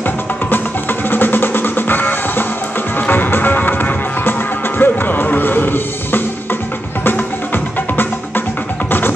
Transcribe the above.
Canaris.